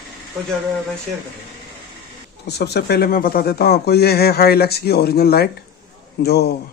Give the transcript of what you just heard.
तो ज़्यादा से ज़्यादा शेयर करें। तो सबसे पहले मैं बता देता हूँ आपको, ये है हाईलक्स की ओरिजिनल लाइट जो।